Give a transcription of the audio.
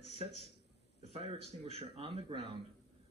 Sets the fire extinguisher on the ground.